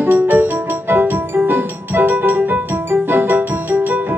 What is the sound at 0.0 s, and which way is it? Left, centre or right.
Music, right.